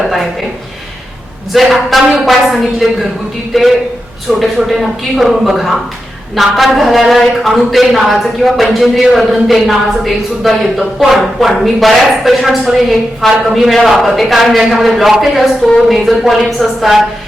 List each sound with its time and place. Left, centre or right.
1.5 s a man's voice: centre